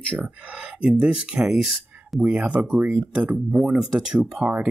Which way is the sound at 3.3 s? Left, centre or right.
Centre.